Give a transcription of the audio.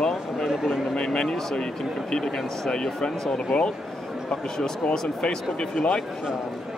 Available in the main menu, so you can compete against your friends or the world. Publish your scores on Facebook if you like.